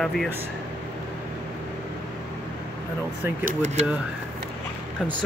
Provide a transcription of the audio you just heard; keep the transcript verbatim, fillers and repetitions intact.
Obvious. I don't think it would uh, concern.